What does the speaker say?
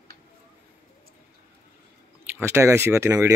ಅಷ್ಟೇ ಗಾಯ್ಸ್ ಇವತ್ತಿನ ವಿಡಿಯೋ.